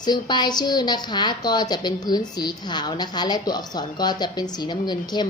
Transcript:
ซึ่งป้ายชื่อนะคะก็จะเป็นพื้นสีขาวนะคะ และตัวอักษรก็จะเป็นสีน้ำเงินเข้ม